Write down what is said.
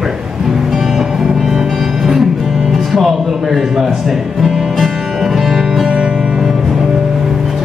It's called Little Mary's Last Stand.